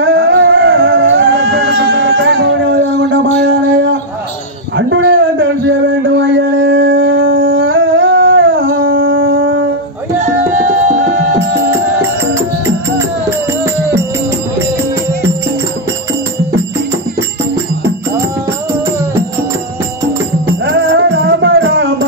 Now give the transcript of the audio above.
அன்புடனே செய்ய வேண்டும் ஐயனே. ராம ராம.